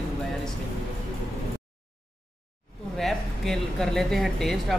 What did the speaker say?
दूंगा यार इसके। तो रैप कर लेते हैं टेस्ट।